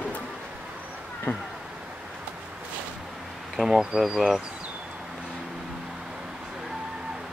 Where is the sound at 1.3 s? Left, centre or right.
Left.